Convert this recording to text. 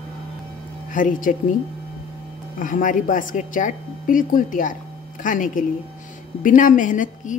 हरी चटनी। और हमारी बास्केट चाट बिल्कुल तैयार खाने के लिए, बिना मेहनत की।